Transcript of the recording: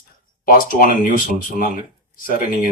பாசிட்டிவான நியூஸ் ஒன்று சொன்னாங்க. சார், நீங்கள்.